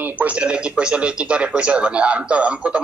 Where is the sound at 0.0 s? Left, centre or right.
Right.